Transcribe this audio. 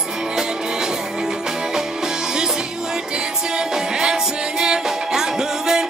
To see we're dancing and singing and moving.